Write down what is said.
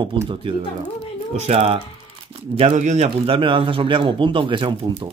Punto, tío, de verdad. O sea, ya no quiero ni apuntarme a la lanza sombría como punto, aunque sea un punto.